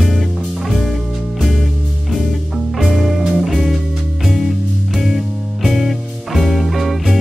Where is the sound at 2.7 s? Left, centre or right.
Centre.